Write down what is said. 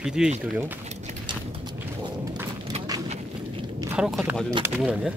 비디오의 이도령. 타로 카드 봐주는 그분 아니야?